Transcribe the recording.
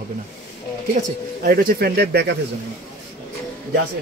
হবে না, ঠিক আছে? আর এটা হচ্ছে পেন ড্রাইভ ব্যাকআপের জন্য জাস্ট।